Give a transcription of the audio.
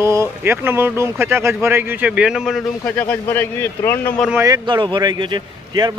તો એક નંબરનું ડૂમ ખચાખચ ભરાઈ ગયું છે, બે નંબરનું ડૂમ ખચાખચ ભરાઈ ગયું છે, ત્રણ નંબરમાં એક ગાળો ભરાઈ ગયો છે. ત્યારબાદ.